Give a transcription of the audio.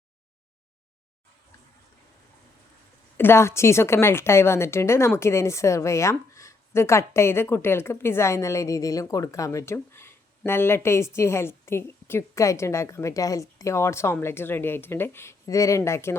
ഇതാ ചീസൊക്കെ മെൽട്ടായി വന്നിട്ടുണ്ട്. നമുക്കിതിന് സെർവ് ചെയ്യാം. ഇത് കട്ട് ചെയ്ത് കുട്ടികൾക്ക് പിസ്സ എന്നുള്ള രീതിയിലും കൊടുക്കാൻ പറ്റും. നല്ല ടേസ്റ്റി, ഹെൽത്തി, ക്വിക്കായിട്ട് ഉണ്ടാക്കാൻ പറ്റിയ healthy oats omelette ready ആയിട്ടുണ്ട്. ഇതുവരെ ഉണ്ടാക്കി.